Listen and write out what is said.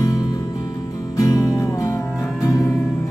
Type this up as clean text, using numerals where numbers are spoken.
(no speech)